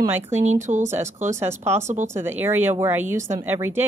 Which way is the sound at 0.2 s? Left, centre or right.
Right.